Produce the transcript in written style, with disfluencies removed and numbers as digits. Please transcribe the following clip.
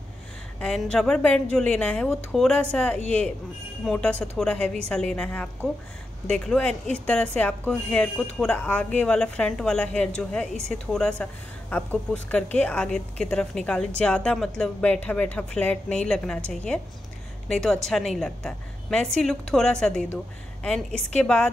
And rubber band जो लेना है वो थोड़ा सा ये मोटा सा, थोड़ा हैवी सा लेना है आपको, देख लो। एंड इस तरह से आपको हेयर को थोड़ा आगे वाला फ्रंट वाला हेयर जो है इसे थोड़ा सा आपको पुश करके आगे की तरफ निकाले, ज़्यादा मतलब बैठा बैठा फ्लैट नहीं लगना चाहिए, नहीं तो अच्छा नहीं लगता। मैसी लुक थोड़ा सा दे दो। एंड इसके बाद।